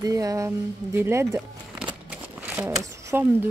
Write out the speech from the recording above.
Des LED sous forme de